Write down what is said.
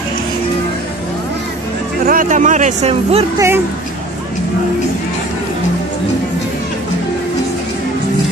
Roata mare se învârte.